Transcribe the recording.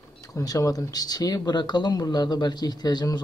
Konuşamadım. Çiçeği bırakalım buralarda, belki ihtiyacımız